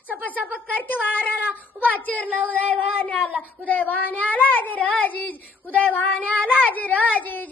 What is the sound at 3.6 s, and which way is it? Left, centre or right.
Child singing, left.